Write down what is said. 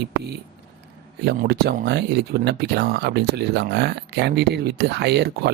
இல்லை முடித்தவங்க இதுக்கு விண்ணப்பிக்கலாம் அப்படின்னு சொல்லியிருக்காங்க. Candidate with higher.